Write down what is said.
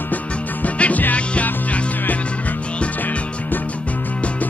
A jacked up duster and it's purple too.